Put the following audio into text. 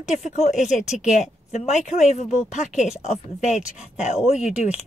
How difficult is it to get the microwaveable packets of veg that all you do is